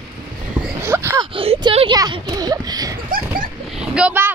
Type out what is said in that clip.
To the cat. Go back.